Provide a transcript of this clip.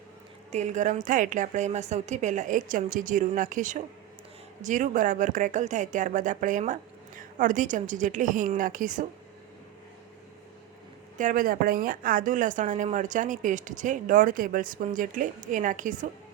તેલ ગરમ થાય એટલે આપણે એમાં સૌથી પહેલાં 1 ચમચી જીરું નાખીશું. જીરું બરાબર ક્રેકલ થાય ત્યારબાદ આપણે એમાં અડધી ચમચી જેટલી હિંગ નાખીશું. ત્યારબાદ આપણે અહીંયા આદુ, લસણ અને મરચાંની પેસ્ટ છે 1.5 ટેબલ સ્પૂન જેટલી, એ નાખીશું.